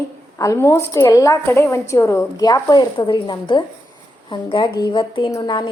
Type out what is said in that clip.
Almost ಎಲ್ಲ ಕಡೆ ಒಂಚೂರು ಗ್ಯಾಪ ಇರ್ತದ್ರಿ ನಮ್ಮದು. ಹಾಗಾಗಿ ಇವತ್ತೇನು ನಾನು.